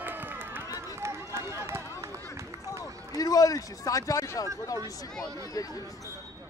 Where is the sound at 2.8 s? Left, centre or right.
Left.